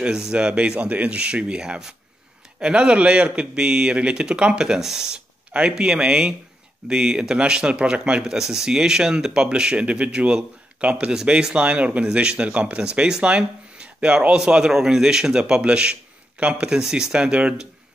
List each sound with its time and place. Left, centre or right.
0.0 s speech: centre